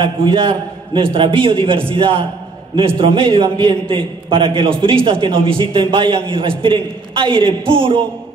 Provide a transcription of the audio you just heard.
Cuidar nuestra biodiversidad, nuestro medio ambiente, para que los turistas que nos visiten vayan y respiren aire puro.